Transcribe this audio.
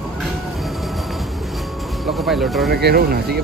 Loco pilot रहेकै रौ न।